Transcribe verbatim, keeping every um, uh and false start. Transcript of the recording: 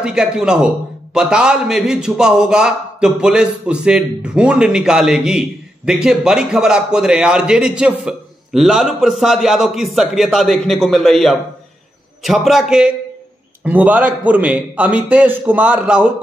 का क्यों ना हो, पताल में भी छुपा होगा तो पुलिस उसे ढूंढ निकालेगी। देखिए बड़ी खबर आपको दे रहे हैं, आरजेडी चीफ लालू प्रसाद यादव की सक्रियता देखने को मिल रही है। अब छपरा के मुबारकपुर में अमितेश कुमार राहुल।